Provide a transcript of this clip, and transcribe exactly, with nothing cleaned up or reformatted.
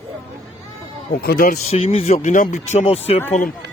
O kadar şeyimiz yok. İnan bütçem olsa yapalım.